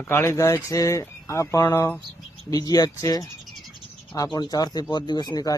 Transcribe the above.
કાળી ગાય છે, આ પણ બીજી જ છે. આ પણ 4થી 5 દિવસની.